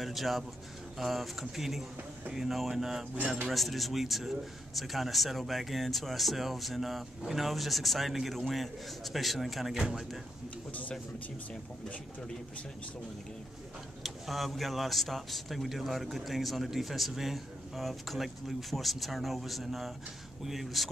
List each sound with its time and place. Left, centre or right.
0.0 s a man's voice: centre
9.8 s speech: centre
10.7 s speech: left
14.0 s a man's voice: centre